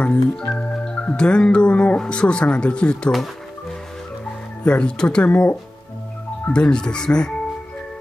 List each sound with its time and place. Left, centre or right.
0.0 s music: left
4.6 s music: left
6.5 s speech: centre